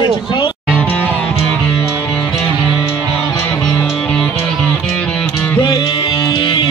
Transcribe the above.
Richard Cole.